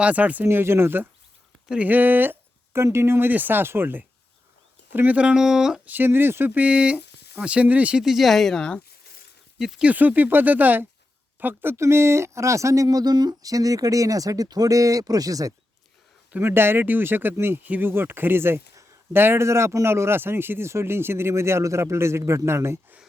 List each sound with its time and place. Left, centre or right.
0.0 s speech: right
0.4 s speech: right
2.8 s speech: right
5.1 s speech: centre
5.8 s speech: right
6.5 s speech: centre
8.0 s speech: centre
9.6 s speech: centre
9.8 s speech: right
11.8 s speech: right
16.4 s speech: right